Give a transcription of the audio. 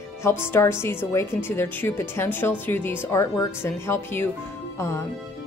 Help starseeds awaken to their true potential through these artworks and help you.